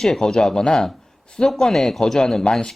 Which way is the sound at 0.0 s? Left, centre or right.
Centre.